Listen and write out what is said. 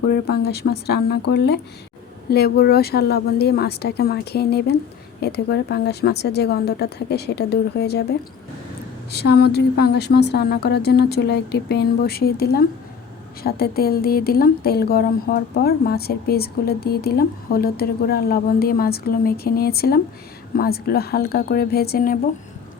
পুকুরের পাঙ্গাস মাছ রান্না করলে লেবুর রস আর লবণ দিয়ে মাছটাকে মাখিয়ে নেবেন, এতে করে পাঙ্গাস মাছের যে গন্ধটা থাকে সেটা দূর হয়ে যাবে। সামুদ্রিক পাঙ্গাস মাছ রান্না করার জন্য চুলায় একটি প্যান বসিয়ে দিলাম, সাথে তেল দিয়ে দিলাম। তেল গরম হওয়ার পর মাছের পিসগুলো দিয়ে দিলাম। হলুদের গুঁড়া আর লবণ দিয়ে মাছগুলো মেখে নিয়েছিলাম। মাছগুলো হালকা করে ভেজে নেব।